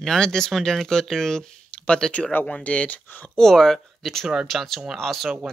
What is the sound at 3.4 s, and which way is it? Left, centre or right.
Speech, centre.